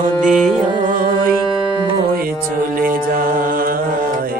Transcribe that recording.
নদী ওই বয়ে চলে যায়।